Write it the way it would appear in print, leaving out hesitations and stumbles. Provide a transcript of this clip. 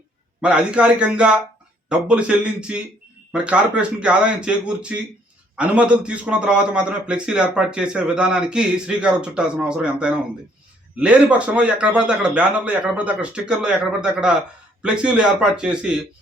మరి అధికారికంగా డబ్బులు చెల్లించి మరి కార్పొరేషన్కి ఆదాయం చేకూర్చి అనుమతులు తీసుకున్న తర్వాత మాత్రమే ఫ్లెక్సీలు ఏర్పాటు చేసే విధానానికి శ్రీకారం చుట్టాల్సిన అవసరం ఎంతైనా ఉంది. లేని పక్షంలో ఎక్కడ పడితే అక్కడ బ్యానర్లు, ఎక్కడ పడితే అక్కడ స్టిక్కర్లు, ఎక్కడ పడితే అక్కడ ఫ్లెక్సీలు ఏర్పాటు చేసి.